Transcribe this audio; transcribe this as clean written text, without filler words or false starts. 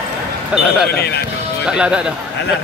Tak larat dah. Tak larat dah.